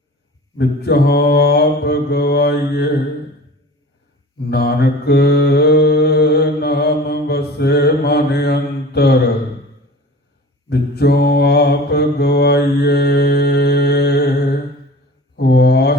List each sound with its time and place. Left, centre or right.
0.5 s mantra: left
4.5 s mantra: left
10.7 s mantra: left
15.4 s mantra: left